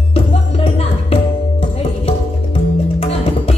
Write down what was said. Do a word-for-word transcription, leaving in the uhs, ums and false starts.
Not लड़ना, लड़ी।